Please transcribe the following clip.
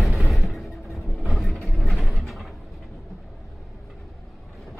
(no speech)